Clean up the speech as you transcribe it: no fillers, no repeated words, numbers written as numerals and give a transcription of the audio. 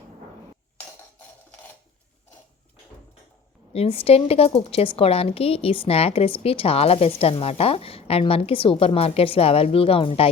ఇన్స్టెంట్గా కుక్ చేసుకోవడానికి ఈ స్నాక్ రెసిపీ చాలా బెస్ట్ అనమాట. అండ్ మనకి సూపర్ మార్కెట్స్లో అవైలబుల్గా ఉంటాయి.